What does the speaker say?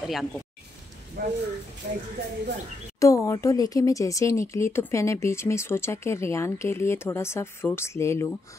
रियान को। तो ऑटो लेके मैं जैसे ही निकली तो मैंने बीच में सोचा कि रियान के लिए थोड़ा सा फ्रूट्स ले लूँ।